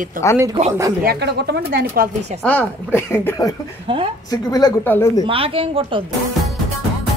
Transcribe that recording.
అన్నిటి కొలతలు ఎక్కడ కుట్టమంటే దాన్ని కొలత తీసేస్తాం. ఇప్పుడు సిగ్గు బిల్ల గుట్టాలి ఉంది. మాకేం కొట్టొద్దు.